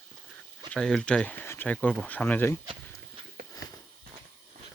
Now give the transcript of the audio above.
Try করবো, সামনে যাই।